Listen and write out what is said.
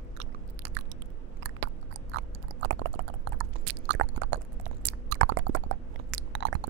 (no speech)